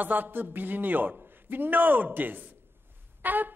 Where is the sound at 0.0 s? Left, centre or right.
Right.